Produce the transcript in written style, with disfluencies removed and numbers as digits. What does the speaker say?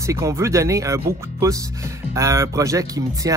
C'est qu'on veut donner un beau coup de pouce à un projet qui me tient.